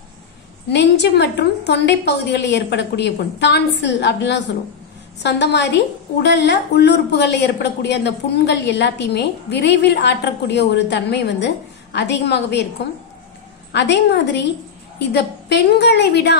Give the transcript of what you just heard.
நெஞ்சு மற்றும் தொண்டை பகுதிகளில் ஏற்படக்கூடிய புண், டான்சில் அப்படின்லாம் சொல்லுவோம். ஸோ அந்த மாதிரி உடல்ல உள்ளுறுப்புகளில் ஏற்படக்கூடிய அந்த புண்கள் எல்லாத்தையுமே விரைவில் ஆற்றக்கூடிய ஒரு தன்மை வந்து அதிகமாகவே இருக்கும். அதே மாதிரி இதை பெண்களை விட